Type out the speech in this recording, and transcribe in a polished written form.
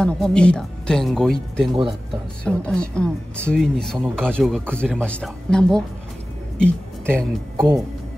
の方見えた。 1.5、1.5だったんですよ、私。ついにその牙城が崩れました。なんぼ？ 1.5。